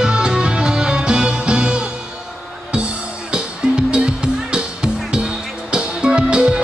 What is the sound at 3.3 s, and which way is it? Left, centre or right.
Music, centre.